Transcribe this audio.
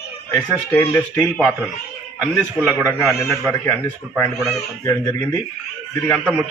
SS stainless steel పాత్రలు అన్ని స్కూళ్ళ కూడా నిన్నటి వరకు అన్ని స్కూల్ పాయింట్ కూడా పంపించడం జరిగింది. దీనికి అంతా ముఖ్య.